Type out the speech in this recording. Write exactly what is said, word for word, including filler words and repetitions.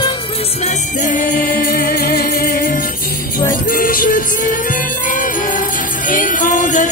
Christmas Day, what we should still remember in all the